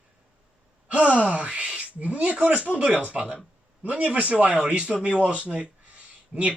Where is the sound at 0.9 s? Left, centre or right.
Right.